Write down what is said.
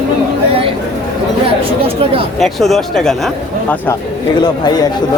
110 টাকা। 110 টাকা না? আচ্ছা, এগুলো ভাই 110।